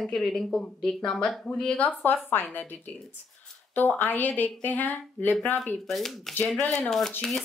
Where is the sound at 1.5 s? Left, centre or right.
Left.